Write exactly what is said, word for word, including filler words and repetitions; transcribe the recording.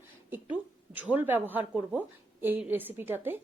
একটু ঝোল ব্যবহার করব এই রেসিপিটাতে।